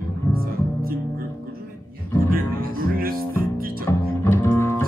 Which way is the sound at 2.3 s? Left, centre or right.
Right.